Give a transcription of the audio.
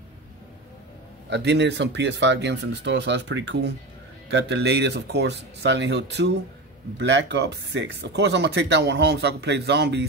I did need some PS5 games in the store, so that's pretty cool. Got the latest, of course, Silent Hill 2, Black Ops 6. Of course, I'm going to take that one home so I can play zombies.